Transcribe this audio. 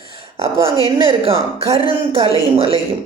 அப்போ அங்கே என்ன இருக்கான்? கருந்தலை மலையும்.